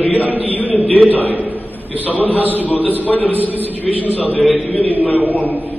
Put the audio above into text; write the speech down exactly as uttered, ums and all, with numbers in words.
Reality, even in daytime, if someone has to go, that's quite a risky situations are there, even in my own.